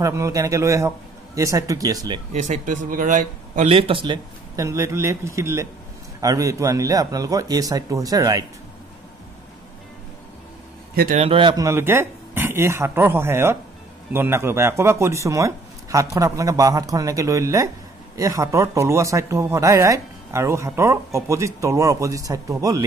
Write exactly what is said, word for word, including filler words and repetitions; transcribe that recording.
আপোনালোকে এনেকৈ লৈ আহক। এই ছাইডটো কি আছিলে? এই ছাইডটো আছিলে আপোনালোকৰ ৰাইট, অঁ, লেফ্ট আছিলে। তেনেহ'লে এইটো লেফ্ট লিখি দিলে আৰু এইটো আনিলে আপোনালোকৰ এই ছাইডটো হৈছে ৰাইট। সেই তেনেদৰে আপোনালোকে এই হাতৰ সহায়ত গণনা কৰিব পাৰে। আকৌ এবাৰ কৈ দিছোঁ মই, হাতখন আপোনালোকে বাওঁ হাতখন এনেকৈ লৈ দিলে এই হাতৰ তলুৱা ছাইডটো হ'ব সদায় ৰাইট আৰু হাতৰ অপজিট তলুৱাৰ অপজিট ছাইডটো হ'ব।